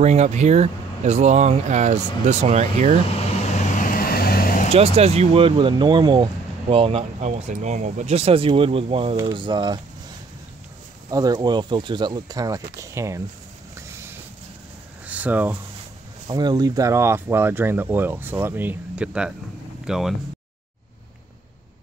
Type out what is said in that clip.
Ring up here as long as this one right here, just as you would with a normal, well, not, I won't say normal, but just as you would with one of those other oil filters that look kind of like a can. So I'm going to leave that off while I drain the oil. So let me get that going.